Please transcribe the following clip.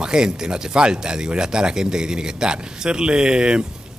Gente, no hace falta, digo, ya está la gente que tiene que estar. Hacerle.